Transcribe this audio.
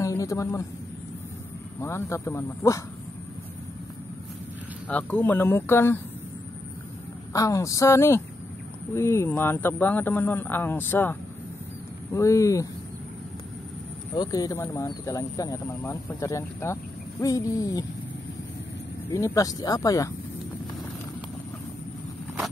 Ini teman-teman. Mantap teman-teman. Wah, aku menemukan angsa nih. Wih, mantap banget teman-teman, angsa. Wih. Oke teman-teman, kita lanjutkan ya teman-teman pencarian kita. Wih, ini plastik apa ya?